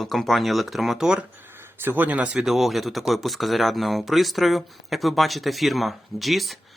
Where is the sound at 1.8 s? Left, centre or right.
Right.